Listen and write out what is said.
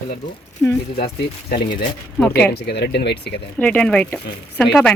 ಕಲರ್ದು. ಇದು ಜಾಸ್ತಿ ಸೆಲ್ಲಿಂಗ್ ಇದೆ. ಐಟಮ್ ಸಿಗುತ್ತೆ, red and white ಸಿಗುತ್ತೆ. Red and white Sanka.